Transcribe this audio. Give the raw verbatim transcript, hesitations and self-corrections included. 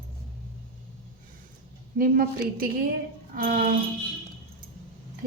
ನಿಮ್ಮ ಪ್ರೀತಿಗೆ.